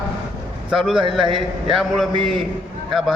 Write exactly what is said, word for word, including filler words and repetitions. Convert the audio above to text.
चालू झालेला आहे. यामुळं मी या.